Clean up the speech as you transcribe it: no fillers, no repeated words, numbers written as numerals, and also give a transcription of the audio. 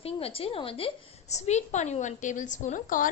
வச்சு நான் வந்து ஸ்வீட் பானி 1 டேபிள் ஸ்பூனும் கார.